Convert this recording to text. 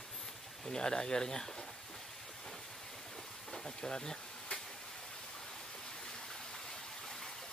Ini ada airnya, pancurannya.